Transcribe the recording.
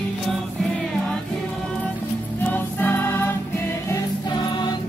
Sea Dios, los ángeles cantan.